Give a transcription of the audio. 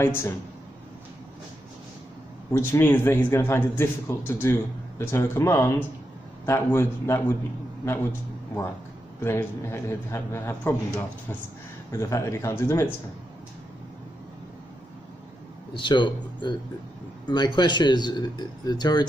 Item, which means that he's going to find it difficult to do the Torah command, that would work. But then he'd have problems afterwards with the fact that he can't do the mitzvah. So, my question is, the Torah